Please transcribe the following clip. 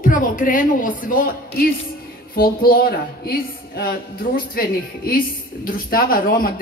Upravo krenulo svo iz folklora, iz društvenih, iz društava Roma.